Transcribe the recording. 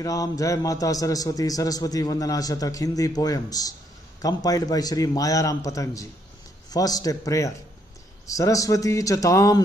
Ram, Jai Mata Saraswati, Saraswati Vandana Shatak, Hindi poems, compiled by Shri Mayaram Patangji. First, a prayer. Saraswati Chatam.